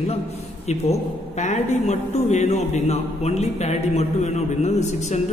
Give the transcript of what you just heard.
இப்போது பேடி மட்டும் வேணும் அப்படின்னா, ஒன்லி பேடி மட்டும் வேணும் அப்படின்னா 600.